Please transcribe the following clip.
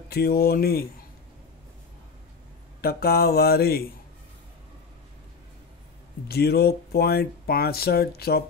વિદ્યાર્થીઓની ટકાવારી 0.65.